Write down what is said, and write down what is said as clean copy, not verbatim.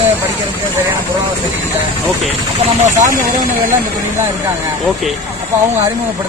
படிக்கிறதுக்கு சரியான பொருளாதார வசதி இல்லை. ஓகே. அப்போ நம்ம சார்ந்த உறவினர்கள் எல்லாம் இந்த பில்டிங் தான் இருக்காங்க. ஓகே. அப்போ அவங்க அறிமுகப்படுத்த.